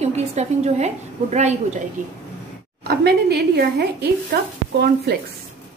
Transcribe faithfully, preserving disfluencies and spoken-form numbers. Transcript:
क्योंकि स्टफिंग जो है वो ड्राई हो जाएगी। अब मैंने ले लिया है एक कप कॉर्नफ्लेक्स।